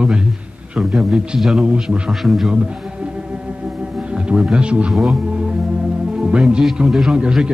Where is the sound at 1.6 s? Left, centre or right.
Centre.